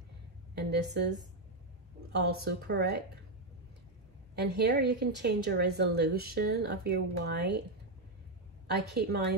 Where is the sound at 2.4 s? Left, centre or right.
Right.